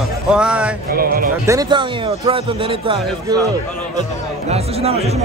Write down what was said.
Hi. Hello, hello. 데니탕이에요. 트라이톤 데니탕. It's good. 나 스시나마.